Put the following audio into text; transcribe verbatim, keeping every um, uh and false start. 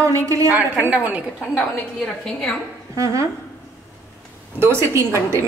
होने के लिए हम रखेंगे। हाँ, ठंडा होने के ठंडा होने के लिए रखेंगे हम हम्म हम्म। दो से तीन घंटे में।